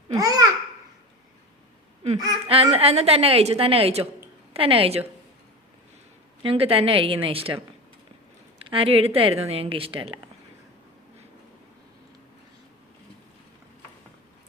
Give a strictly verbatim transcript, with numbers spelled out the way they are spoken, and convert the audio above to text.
ഉം. ആ, എന്നാ- എന്നാ തന്നെ കഴിച്ചോ, തന്നെ കഴിച്ചോ, തന്നെ കഴിച്ചോ. ഞങ്ങൾക്ക് തന്നെ കഴിക്കുന്ന ഇഷ്ടം. ആരും എടുത്തായിരുന്നു ഞങ്ങൾക്ക് ഇഷ്ടമല്ല.